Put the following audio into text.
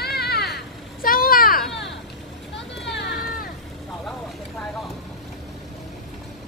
上啊！好，然后往前开哈。